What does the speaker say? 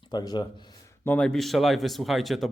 Także no najbliższe live'y, słuchajcie, to